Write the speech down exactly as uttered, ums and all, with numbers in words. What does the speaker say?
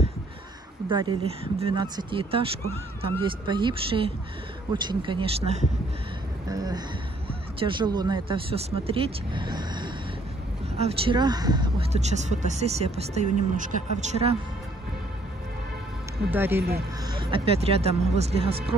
Ударили в двенадцатиэтажку, там есть погибшие. Очень, конечно, э, тяжело на это все смотреть. А вчера, ой, тут сейчас фотосессия, постою немножко. А вчера ударили опять рядом возле «Газпрома».